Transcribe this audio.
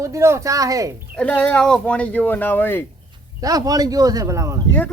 મોદીનો ચા હે. એટલે એ આવો પાણી જેવો ના હોય. ચા પાણી ગયો છે ભલામણ.